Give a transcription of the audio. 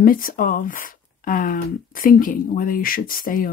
Midst of thinking whether you should stay.